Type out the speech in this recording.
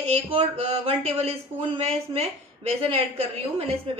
एक और 1 table spoon मैं इसमें बेसन ऐड कर रही हूँ। मैंने इसमें।